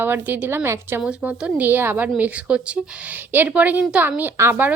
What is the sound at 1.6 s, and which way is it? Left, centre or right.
A woman's voice, right.